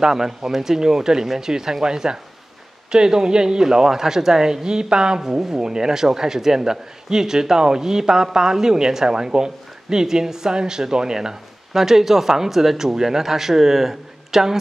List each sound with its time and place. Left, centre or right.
0.0 s a man's voice: centre